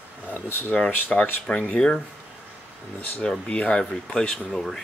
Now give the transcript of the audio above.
This is our stock spring here, and this is our Beehive replacement over